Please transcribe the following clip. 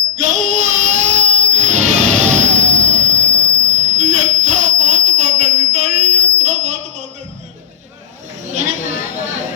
ಯವ್ವ! ಎಂಥ ಮಾತು ಮಾತಾಡಿದೆ ತಾಯಿ, ಎಂಥ ಮಾತು ಮಾತಾಡಿದೆ. ಏನಾಯ್ತು?